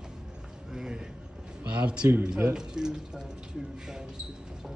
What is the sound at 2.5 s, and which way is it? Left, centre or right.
Speech, centre.